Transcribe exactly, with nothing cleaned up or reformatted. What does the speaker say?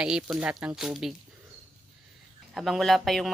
Maiipon lahat ng tubig. Habang wala pa yung